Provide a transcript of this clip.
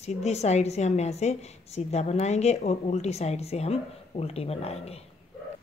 सीधी side से हम ऐसे सीधा बनाएंगे और उल्टी साइड से हम उल्टी बनाएंगे।